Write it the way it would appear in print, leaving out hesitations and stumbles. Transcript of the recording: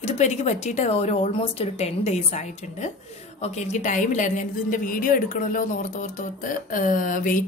ഇതിപ്പോൾ എനിക്ക് പറ്റിയിട്ട് ഒരു ഓൾമോസ്റ്റ് ഒരു 10 ഡേയ്സ് ആയിട്ടുണ്ട്. ഓക്കെ, എനിക്ക് ടൈമില്ലായിരുന്നു. ഞാനിതിന്റെ വീഡിയോ എടുക്കണമല്ലോ എന്ന് ഓർത്ത് ഓർത്ത് ഓർത്ത് വെയിറ്റ്.